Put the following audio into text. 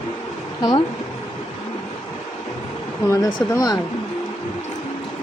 আমার ঘুমা ধরছে তোমার?